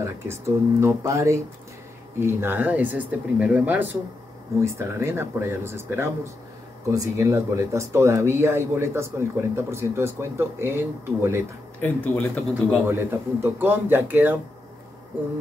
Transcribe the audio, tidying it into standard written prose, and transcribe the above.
Para que esto no pare. Y nada, es este 1 de marzo, Movistar Arena, por allá los esperamos. Consiguen las boletas, todavía hay boletas con el 40% de descuento en Tu Boleta. En tuboleta.com. Tuboleta.com, ya quedan un